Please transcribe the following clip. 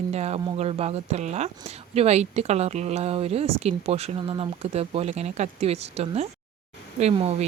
മുകൾ ഭാഗത്തുള്ള ഒരു വൈറ്റ് കളറിലുള്ള ഒരു സ്കിൻ പോർഷൻ ഒന്ന് നമുക്ക് ഇതേപോലെ ഇങ്ങനെ കത്തി വെച്ചിട്ടൊന്ന് റിമൂവ്.